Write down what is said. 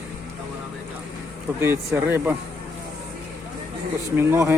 Продається риба, осьміноги.